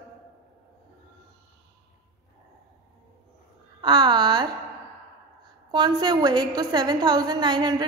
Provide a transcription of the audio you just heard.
Are कौन से हुए? एक तो 7,900।